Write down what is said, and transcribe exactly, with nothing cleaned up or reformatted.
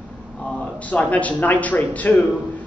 Uh, so I mentioned nitrate too.